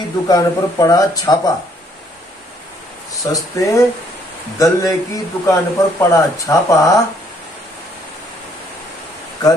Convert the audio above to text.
दुकान पर पड़ा छापा, सस्ते गल्ले की दुकान पर पड़ा छापा।